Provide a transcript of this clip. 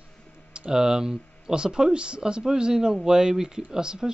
I suppose in a way we could. I suppose.